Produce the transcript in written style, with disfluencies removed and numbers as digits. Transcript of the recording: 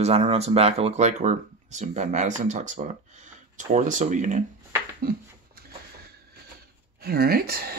Designer notes and back, it look like we're assume Ben Madison talks about toward the Soviet Union. All right.